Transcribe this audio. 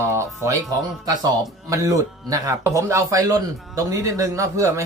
ฝอยของกระสอบมันหลุดนะครับผมเอาไฟลนตรงนี้นิดนึงเนาะเพื่อไม่